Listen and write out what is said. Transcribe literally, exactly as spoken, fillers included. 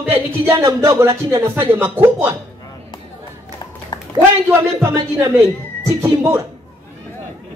Ni kijana mdogo lakini anafanya makubwa. Wengi wamempa majina mengi, Tikimbura.